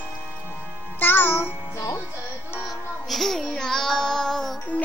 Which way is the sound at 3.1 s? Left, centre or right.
Centre.